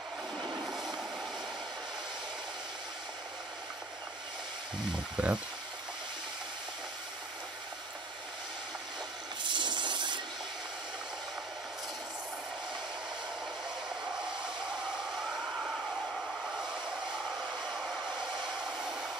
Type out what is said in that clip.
Not bad.